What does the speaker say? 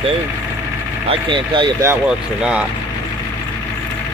Tuned. I can't tell you if that works or not.